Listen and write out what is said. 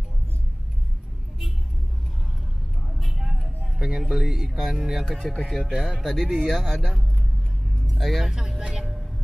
Pengen beli ikan yang kecil-kecil teh. Tadi dia ada. Ayah. Sama itu aja.